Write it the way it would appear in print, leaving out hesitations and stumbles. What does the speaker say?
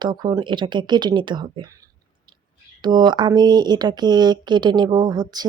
তখন এটাকে কেটে নিতে হবে। তো আমি এটাকে কেটে নেব হচ্ছে।